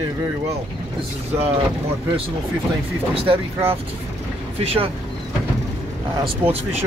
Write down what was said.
Yeah, very well. This is my personal 1550 Stabicraft fisher, sports fisher.